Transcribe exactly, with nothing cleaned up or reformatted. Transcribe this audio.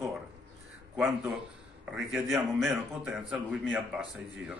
Quando richiediamo meno potenza, lui mi abbassa i giri.